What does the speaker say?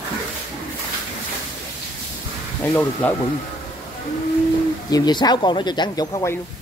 Này lô được lỡ bự. Chiều về 6 con nó cho chẳng chục khá quay luôn.